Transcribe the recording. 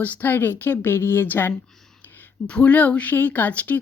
অবস্থায় রেখে বেরিয়ে যান। ভুলেও সেই কাজটি।